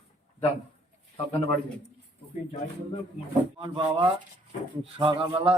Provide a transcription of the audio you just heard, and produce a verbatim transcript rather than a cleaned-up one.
যান, সাবধানে বাড়ি যান। আমার বাবা সকালবেলা।